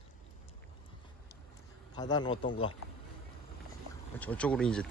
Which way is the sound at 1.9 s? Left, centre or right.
Centre.